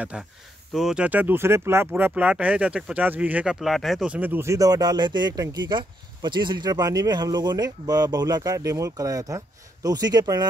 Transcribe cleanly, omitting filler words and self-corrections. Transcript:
था। तो चाचा दूसरे प्लाट, पूरा प्लाट है चाचा, 50 बीघे का प्लाट है, तो उसमें दूसरी दवा डाल रहे थे एक टंकी का 25 लीटर पानी में हम लोगों ने बहुला का डेमो कराया था। तो उसी के परिणाम।